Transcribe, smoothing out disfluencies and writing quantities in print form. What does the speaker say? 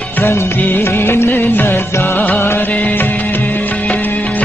रंगीन नजारे।